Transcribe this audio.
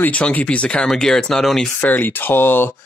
Really chunky piece of camera gear. It's not only fairly tall,